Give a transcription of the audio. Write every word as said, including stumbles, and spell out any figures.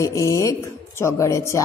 એક, ચોગડે ચાર.